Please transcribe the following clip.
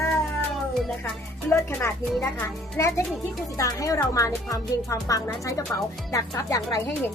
วนะคะเลิศขนาดนี้นะคะ และเทคนิคที่ครูสิตาให้เรามาในความเฮงความปังนะ ใช้กระเป๋าดักทรัพย์อย่างไรให้เห็น